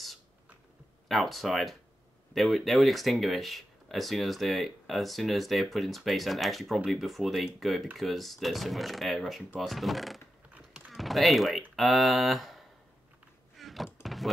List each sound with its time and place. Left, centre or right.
1.0 s speech: centre
10.7 s typing: centre
11.7 s speech: centre
13.6 s door: centre
14.0 s a sound: centre